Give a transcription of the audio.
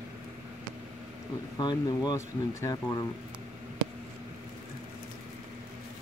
Find the wasp and then tap on them.